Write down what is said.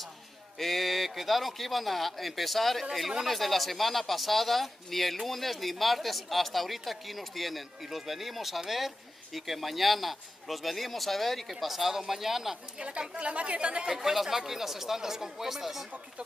Quedaron que iban a empezar el lunes de la semana pasada, ni el lunes ni martes, hasta ahorita aquí nos tienen. Y los venimos a ver y que mañana, los venimos a ver y que pasado mañana. Que las máquinas están descompuestas. Que las máquinas están descompuestas.